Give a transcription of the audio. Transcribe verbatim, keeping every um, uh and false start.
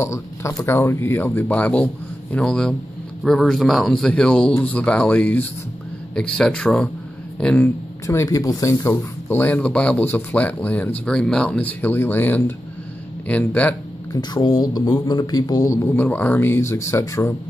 Topography of the Bible, you know, the rivers, the mountains, the hills, the valleys, et cetera. And too many people think of the land of the Bible as a flat land. It's a very mountainous, hilly land, and that controlled the movement of people, the movement of armies, et cetera.